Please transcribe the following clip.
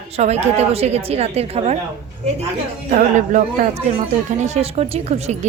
সবাই খেতে বসে গেছি রাতের খাবার। তাহলে ব্লগটা আজকের মতো এখানেই শেষ করছি। খুব শিগগির।